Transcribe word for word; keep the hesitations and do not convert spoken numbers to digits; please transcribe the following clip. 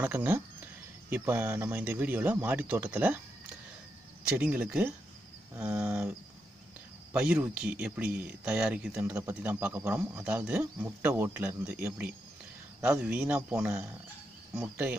வணக்கங்க. இப்போ நம்ம இந்த வீடியோவில் மாடி தோட்டத்தில் செடிங்களுக்கு பயிர் ஊக்கி எப்படி தயாரிக்குதுன்றதை பற்றி தான் பார்க்க போகிறோம். அதாவது முட்டை ஓட்டிலேருந்து எப்படி, அதாவது வீணாக போன முட்டை.